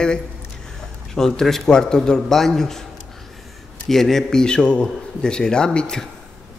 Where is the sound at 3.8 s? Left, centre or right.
Centre.